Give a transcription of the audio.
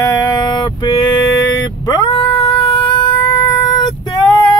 Happy birthday!